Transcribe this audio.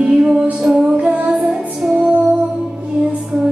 Miłość okazać swą.